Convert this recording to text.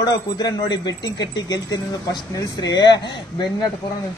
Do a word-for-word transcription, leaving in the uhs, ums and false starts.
ಕುದುರೆ ನೋಡಿ ಬೆಟ್ಟಿಂಗ್ ಕಟ್ಟಿ ಗೆಲ್ತೀನಿ ಫಸ್ಟ್ ನಿಲ್ಸ್ರಿ. ಬೆನ್ನಟ್ ಪುರ.